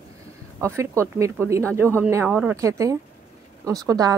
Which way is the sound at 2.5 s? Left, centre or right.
Centre.